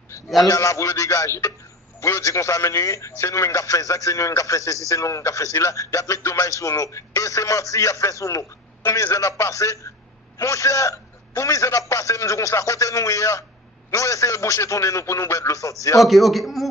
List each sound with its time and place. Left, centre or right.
0.4 s a man's voice: left
16.0 s a man's voice: centre